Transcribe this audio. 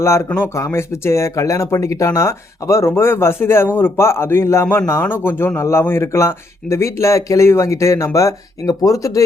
நல்லா இருக்கணும். காமேஷ் பிச்சையை கல்யாணம் பண்ணிக்கிட்டானா அவ ரொம்பவே வசதியாகவும் இருப்பா. அதுவும் இல்லாம நானும் கொஞ்சம் நல்லாவும் இருக்கலாம். இந்த வீட்டில் கிளவி வாங்கிட்டு நம்ம இங்க பொறுத்துட்டு